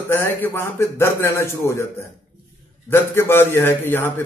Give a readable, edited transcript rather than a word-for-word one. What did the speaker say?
होता है कि वहां पे दर्द रहना शुरू हो जाता है। दर्द के बाद यह है कि यहाँ पे।